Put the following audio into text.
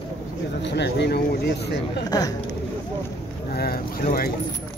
دخل علينا هو ديال السير مخلوعين.